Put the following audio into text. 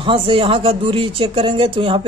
यहाँ से यहाँ का दूरी चेक करेंगे तो यहाँ पे।